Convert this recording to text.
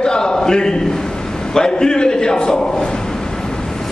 Alal léegi, waaye privé da ci am solo.